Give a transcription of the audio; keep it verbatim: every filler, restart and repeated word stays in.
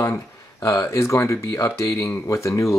Uh, is going to be updating with the new